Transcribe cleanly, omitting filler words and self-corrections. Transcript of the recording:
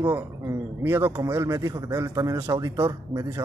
Miedo, como él me dijo, que él también es auditor, me dice.